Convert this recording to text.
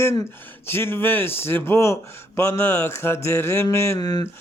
Cilvesi bu bana kaderimin.